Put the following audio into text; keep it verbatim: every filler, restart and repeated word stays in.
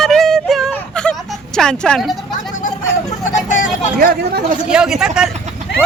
अरे देवा. छान छान. योगिता.